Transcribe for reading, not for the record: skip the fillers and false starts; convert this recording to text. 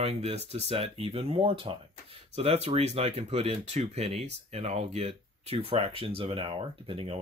This to set even more time. So that's the reason I can put in 2 pennies and I'll get 2 fractions of an hour, depending on